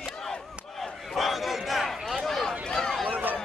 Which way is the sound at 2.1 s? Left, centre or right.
Centre.